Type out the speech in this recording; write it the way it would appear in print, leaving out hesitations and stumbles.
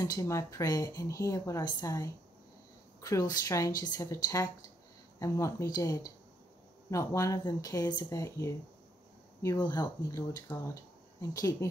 To my prayer and hear what I say. Cruel strangers have attacked and want me dead. Not one of them cares about you. You will help me, Lord God, and keep me.